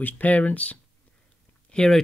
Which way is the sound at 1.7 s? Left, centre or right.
Centre.